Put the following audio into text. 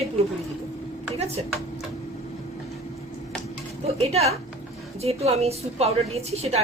পুরোপুরি দিব, ঠিক আছে? তো এটা যেহেতু আমি স্যুপ পাউডার দিয়েছি, সেটা।